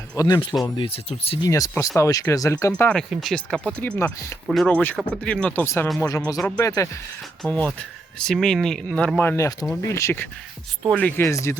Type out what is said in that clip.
Одним словом, дивіться, тут сидіння з проставочки з алькантари, хімчистка потрібна, поліровочка потрібна, то все ми можемо зробити. От. Сімейний нормальний автомобільчик, столики з.